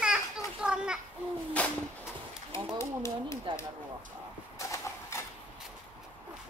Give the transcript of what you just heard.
Mahtuu tuonne uuniin. Onko uuni jo niin täynnä ruokaa?